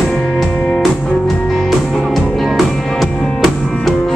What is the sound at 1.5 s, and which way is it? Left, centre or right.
Music, centre.